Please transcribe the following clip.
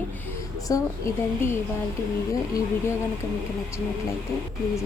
So ఇదండి ఇవాళ video. ఈ వీడియో కనుక మీకు నచ్చినట్లయితే ప్లీజ్.